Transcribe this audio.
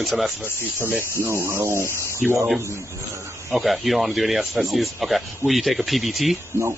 Some SFSTs for me? No, I won't. You won't do? Okay, you don't want to do any SFSTs? No. Okay. Will you take a PBT? No.